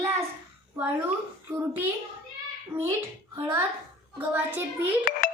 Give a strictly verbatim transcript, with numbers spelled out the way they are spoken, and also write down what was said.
Glass, वाळू, तुरटी, मीठ, हळद, गव्हाचे पीठ.